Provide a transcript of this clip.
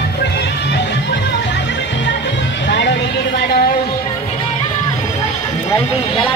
पाडो टिकट पाडो जल्दी चला.